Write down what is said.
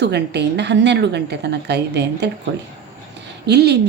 ಗಂಟೆಯಿಂದ 12 ಗಂಟೆ ತನಕ ಇದೆ ಅಂತ ಇಟ್ಕೊಳ್ಳಿ. ಇಲ್ಲಿ.